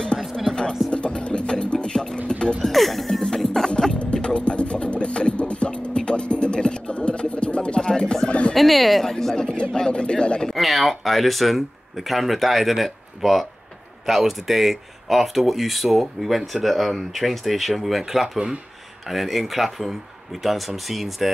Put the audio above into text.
You can spin it for us. Innit? Now, I listen, the camera died, innit? But that was the day. After what you saw, we went to the train station, we went Clapham, and then in Clapham, we done some scenes there.